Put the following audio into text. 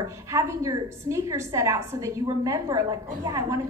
Having your sneakers set out so that you remember, like, oh yeah, I want to